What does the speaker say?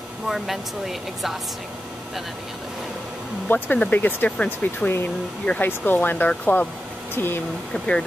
More mentally exhausting than any other thing. What's been the biggest difference between your high school and our club team compared